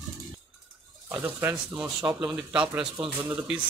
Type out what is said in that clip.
அது ஃப்ரெண்ட்ஸ், நம்ம ஷாப்பில் வந்து டாப் ரெஸ்பான்ஸ் வந்தது பீஸ்.